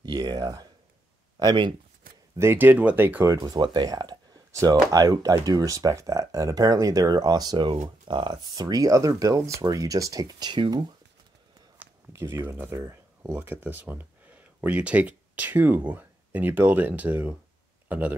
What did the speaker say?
Yeah. I mean, they did what they could with what they had. So I do respect that. And apparently there are also 3 other builds where you just take 2. I'll give you another look at this one. Where you take 2 and you build it into another.